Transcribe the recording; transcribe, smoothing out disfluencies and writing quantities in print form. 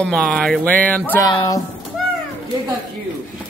My Lanta. Giga Cube.